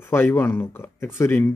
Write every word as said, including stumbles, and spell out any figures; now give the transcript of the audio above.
Five ആണെന്ന് നോക്കുക. X ഒരു.